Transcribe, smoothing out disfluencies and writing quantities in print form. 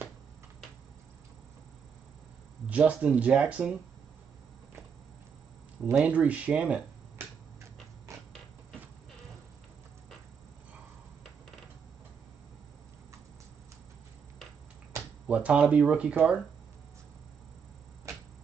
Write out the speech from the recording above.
Justin Jackson. Landry Shamet. Watanabe rookie card.